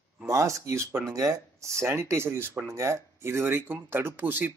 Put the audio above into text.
Mask use பண்ணுங்க, sanitiser use பண்ணுங்க. இதுவரைக்கும் தடுப்பூசி.